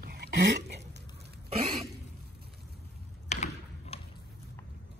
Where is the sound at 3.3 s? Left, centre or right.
Left.